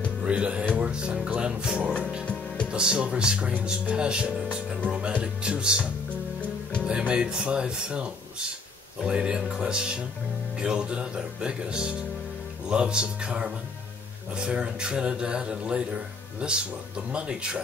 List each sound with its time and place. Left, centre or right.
0.2 s music: centre
0.7 s a man's voice: centre